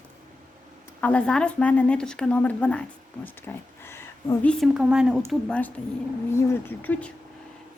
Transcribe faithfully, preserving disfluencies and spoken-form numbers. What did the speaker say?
Але зараз в мене ниточка номер дванадцять. Ось чекайте. Вісімка в мене отут, бачите, її вже чуть-чуть.